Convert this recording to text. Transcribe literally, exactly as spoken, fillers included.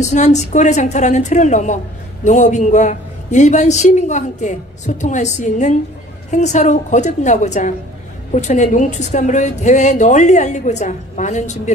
단순한 직거래 장터라는 틀을 넘어 농업인과 일반 시민과 함께 소통할 수 있는 행사로 거듭나고자 포천의 농축산물을 대외에 널리 알리고자 많은 준비를.